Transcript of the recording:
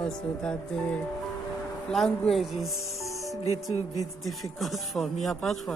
So that the language is little bit difficult for me, apart from.